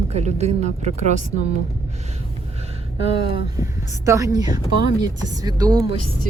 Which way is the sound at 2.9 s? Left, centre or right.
Right.